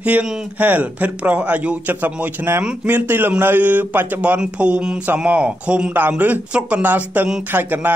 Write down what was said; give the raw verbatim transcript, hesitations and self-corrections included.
ហៀងហែល ភេទប្រុស អាយុចិតសិបមួយឆ្នាំ មានទីលំនៅបច្ចុប្បន្នភូមិសម ឃុំដើមរឹស ស្រុកកណ្ដាលស្ទឹង ខេត្តកណ្ដាល។